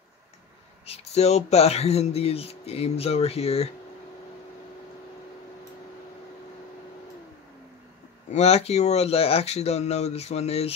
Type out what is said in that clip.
Still better than these games over here. Wacky Worlds, I actually don't know what this one is.